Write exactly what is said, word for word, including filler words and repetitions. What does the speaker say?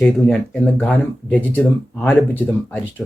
ചെയ്തു ഞാൻ എന്ന ഗാനം രചിച്ചതും ആലപിച്ചതും അരിസ്റ്റോ.